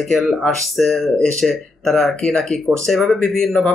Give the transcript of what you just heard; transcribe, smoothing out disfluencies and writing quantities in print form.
আসছে, এসে তারা কি না কি করছে, এভাবে বিভিন্নভাবে।